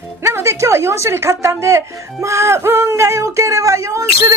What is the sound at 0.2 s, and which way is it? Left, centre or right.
Music, right.